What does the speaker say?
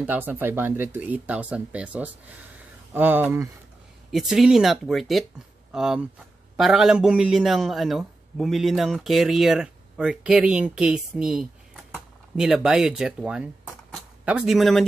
7,500 to 8,000 pesos. It's really not worth it. Para ka lang bumili ng carrier or carrying case nila Biojet 1. Tapos di mo naman